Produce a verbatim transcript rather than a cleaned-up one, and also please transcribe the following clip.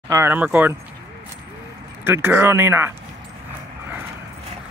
All right, I'm recording. Good girl, Nina.